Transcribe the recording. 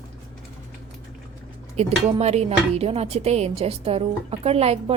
ఇదిగో మరి నా వీడియో నచ్చితే ఏం చేస్తారు? అక్కడ లైక్.